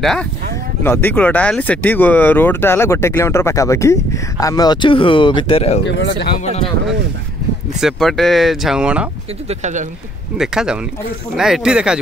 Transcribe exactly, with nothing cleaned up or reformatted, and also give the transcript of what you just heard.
ଏଟା ନଦୀ କୂଳଟା ହେଲେ ସେଠି ରୋଡଟା ହେଲା ଗୋଟେ କିଲୋମିଟର ପାଖାପାଖି। ଆମେ ଅଛୁ ଭିତରେ। ଆଉ ସେପଟେ ଝାଉଁବଣ। କିନ୍ତୁ ଦେଖାଯାଉନି। ଦେଖାଯାଉନି ନା, ଏଠି ଦେଖାଯିବ।